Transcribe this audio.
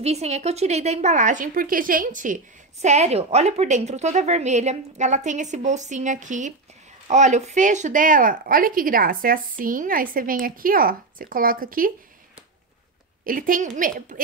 Vissem é que eu tirei da embalagem, porque, gente, sério, olha por dentro, toda vermelha. Ela tem esse bolsinho aqui. Olha, o fecho dela, olha que graça. É assim, aí você vem aqui, ó, você coloca aqui. Ele tem...